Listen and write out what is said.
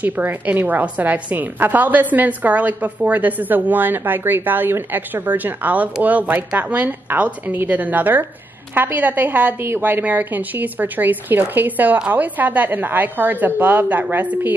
Cheaper anywhere else that I've seen. I've hauled this minced garlic before. This is the one by Great Value and extra virgin olive oil. Like that one out and needed another. Happy that they had the white American cheese for Trey's Keto Queso. I always have that in the iCards above that recipe.